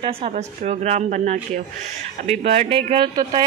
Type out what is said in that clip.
सा बस प्रोग्राम बना के। अभी बर्थडे गर्ल तो तैयार।